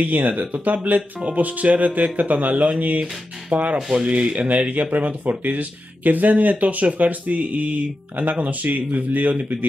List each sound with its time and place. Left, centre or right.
0.0 s speech: right